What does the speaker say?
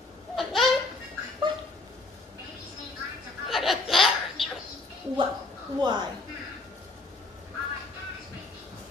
What? Why?